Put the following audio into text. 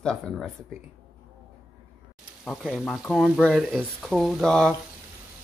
Stuffing recipe. Okay, my cornbread is cooled off.